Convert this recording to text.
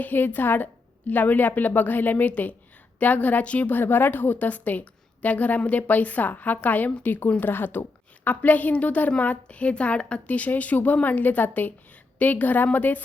हे झाड लावलेले आपल्याला बघायला मिळते, त्या घराची भरभराट होत असते. त्या घरामध्ये पैसा हा कायम टिकून राहतो. आपल्या हिंदू धर्मात हे झाड अतिशय शुभ मानले जाते. ते घरामध्ये.